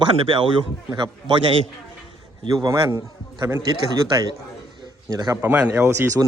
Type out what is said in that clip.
บ้านได้ไปเอาอยู่นะครับบ่ใหญ่ อยู่ประมาณถ้าเป็นติดก็จะอยู่ใต้ นี่แหละครับประมาณ L40